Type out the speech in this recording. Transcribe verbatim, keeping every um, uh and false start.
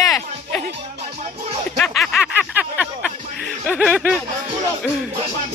Yeah.